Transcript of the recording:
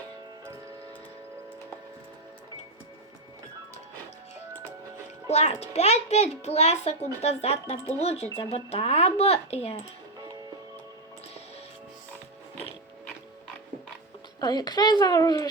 Ладно, 5-5 плесок назад не получится, бо там я. А якщо я загружу.